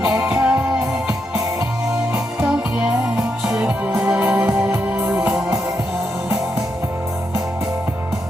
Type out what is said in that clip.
Tak, kto wie, czy było tak.